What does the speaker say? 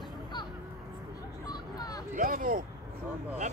Brawo!